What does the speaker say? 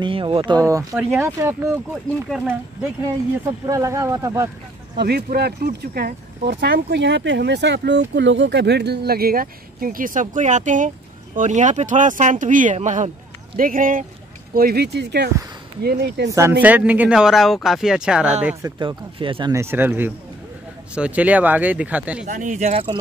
नहीं वो तो। और यहाँ से आप लोगों को इन करना है। देख रहे हैं ये सब पूरा लगा हुआ था, बस अभी पूरा टूट चुका है। और शाम को यहाँ पे हमेशा आप लोगों को लोगों का भीड़ लगेगा क्योंकि सब कोई आते हैं। और यहाँ पे थोड़ा शांत भी है माहौल, देख रहे हैं कोई भी चीज़ का ये नहीं, टेंशन नहीं है। सनसेट लेकिन हो रहा है वो काफ़ी अच्छा आ रहा है, देख सकते हो काफ़ी अच्छा नेचुरल व्यू। सो चलिए अब आगे दिखाते हैं। पता नहीं इस जगह को।